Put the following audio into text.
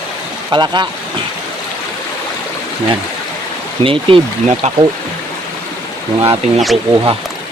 Palaka. Yan. Native na pako yung ating nakukuha.